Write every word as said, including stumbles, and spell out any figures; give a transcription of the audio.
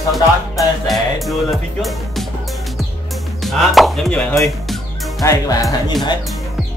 Sau đó chúng ta sẽ đưa lên phía trước. Đó, giống như bạn Huy. Đây các bạn hãy nhìn thấy.